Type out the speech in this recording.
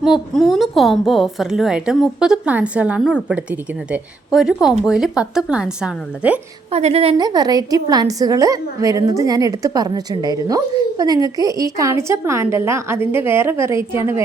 3 combo ഓഫറിലുമായിട്ട് 30 പ്ലാന്റ്സുകളാണ് ഉൾപ്പെടുത്തിയിരിക്കുന്നത്. അപ്പോൾ ഒരു കോംബോയിൽ 10 പ്ലാന്റ്സ് ആണുള്ളത്. അപ്പോൾ അതിൽ തന്നെ വെറൈറ്റി പ്ലാന്റ്സുകൾ വരുന്നത് ഞാൻ എടുത്ത് പറഞ്ഞിട്ടുണ്ടായിരുന്നു. അപ്പോൾ നിങ്ങൾക്ക് ഈ കാണിച്ച പ്ലാന്റ് അല്ല, അതിന്റെ വേറെ വെറൈറ്റിയാണ്.